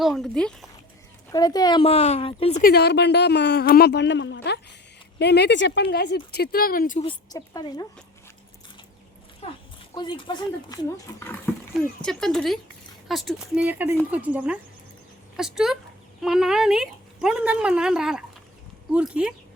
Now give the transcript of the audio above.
ఉంటుంది. ఇక్కడైతే మా తెలుసు కదా ఎవరి బండో, మా అమ్మ బండం అనమాట. మేమైతే చెప్పాను గాయస్, చేతిలో రెండు చెప్తాను నేను. కొంచెం పర్సెంట్ కూర్చున్నా, చెప్తాను చూడు. ఫస్ట్ మేము ఎక్కడ ఇంటికి వచ్చింది చెప్పనా? ఫస్ట్ మా నాన్నని పండుందని మా నాన్న రాలా ఊరికి.